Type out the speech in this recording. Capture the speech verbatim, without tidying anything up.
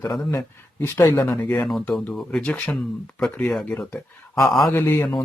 ಅಂದ್ರೆ ಇಷ್ಟ ಇಲ್ಲ ನನಗೆ ಅನ್ನುವಂತ ಒಂದು ರಿಜೆಕ್ಷನ್ ಪ್ರಕ್ರಿಯೆ ಆಗಿರುತ್ತೆ. ಆ ಆಗಲಿ ಅನ್ನುವಂಥ.